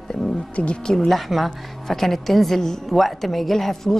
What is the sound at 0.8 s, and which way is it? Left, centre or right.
Speech, centre.